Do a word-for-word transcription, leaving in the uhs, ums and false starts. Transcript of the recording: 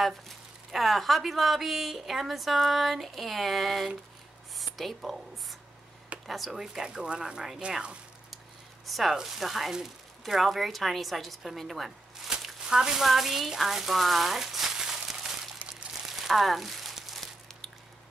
Uh, Hobby Lobby, Amazon, and Staples. That's what we've got going on right now. So, the and they're all very tiny, so I just put them into one. Hobby Lobby, I bought um,